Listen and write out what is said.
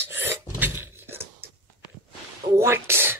What?